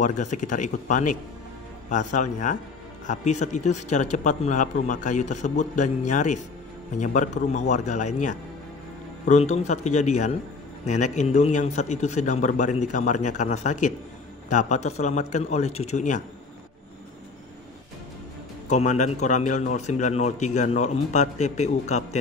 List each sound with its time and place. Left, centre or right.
0.0 s speech: left
18.7 s speech: left